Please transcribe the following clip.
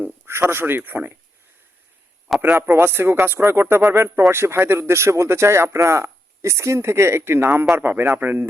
সরাসরি ফোনে। আপনারা প্রবাস থেকেও গাছ ক্রয় করতে পারবেন। প্রবাসী ভাইদের উদ্দেশ্যে বলতে চাই, আপনারা স্ক্রিন থেকে একটি নাম্বার পাবেন, আপনারা।